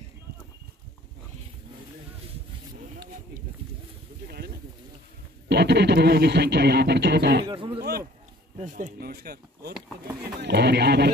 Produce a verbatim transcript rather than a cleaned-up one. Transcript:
तो अतिरिक्त रनों की संख्या यहाँ पर चौदह। और यहाँ पर।